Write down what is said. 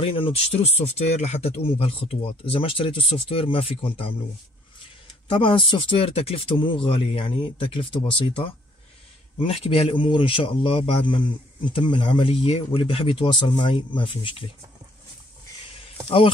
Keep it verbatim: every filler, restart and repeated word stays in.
انه تشتروا ال software لحتى تقوموا بهالخطوات. إذا ما اشتريتوا ال software ما فيكم تعملوها. طبعا ال software تكلفته مو غالية، يعني تكلفته بسيطة. بنحكي بهالامور ان شاء الله بعد ما نتم العملية، واللي بيحب يتواصل معي ما في مشكلة. أول.